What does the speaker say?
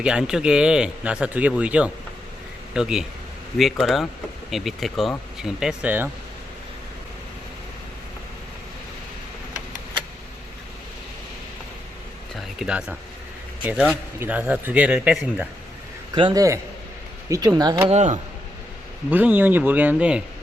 여기 안쪽에 나사 두 개 보이죠? 여기 위에 거랑 밑에 거 지금 뺐어요. 자, 이렇게 나사. 그래서 이렇게 나사 두 개를 뺐습니다. 그런데 이쪽 나사가 무슨 이유인지 모르겠는데.